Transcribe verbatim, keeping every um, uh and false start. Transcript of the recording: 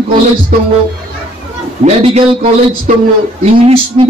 College tongo, medical college tongo, English.